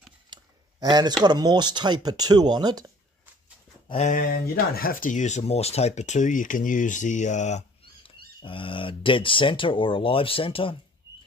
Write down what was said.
And it's got a Morse taper 2 on it. And you don't have to use a Morse taper 2. You can use the dead center or a live center.